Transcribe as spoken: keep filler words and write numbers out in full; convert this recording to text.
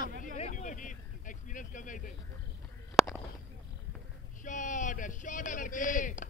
Experience कम है इसे। Shot है, शॉट है लड़के।